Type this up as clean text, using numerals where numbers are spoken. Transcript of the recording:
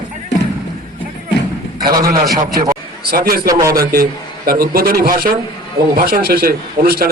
খেলাধুলার সবচেয়ে সাদিয়া ইসলাম মহোদয়কে তার উদ্বোধনী ভাষণ এবং ভাষণ শেষে অনুষ্ঠানে।